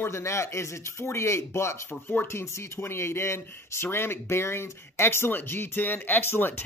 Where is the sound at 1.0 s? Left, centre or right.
Left.